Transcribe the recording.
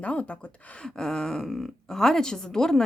Да, отак от гаряче, задорно.